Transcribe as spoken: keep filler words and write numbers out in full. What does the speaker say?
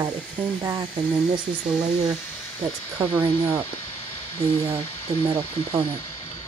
It came back, and then this is the layer that's covering up the, uh, the metal component.